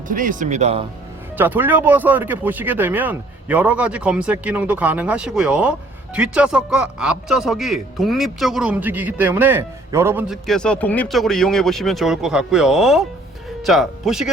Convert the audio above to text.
버튼이 있습니다. 자, 돌려봐서 이렇게 보시게 되면 여러 가지 검색 기능도 가능하시고요. 뒷좌석과 앞좌석이 독립적으로 움직이기 때문에 여러분들께서 독립적으로 이용해 보시면 좋을 것 같고요. 자, 보시게